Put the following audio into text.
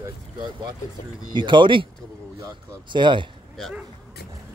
Walking through the You Cody? Etobicoke Yacht Club. Say hi. Yeah.